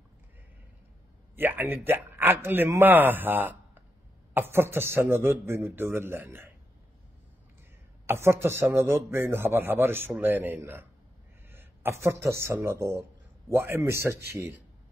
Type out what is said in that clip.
Yacni de caqli maaha. 40 sannadood baynu dowlad leenahay, 40 sannadood baynu habar habar isu leenaynaa. 40 sannadood waa imise jiil?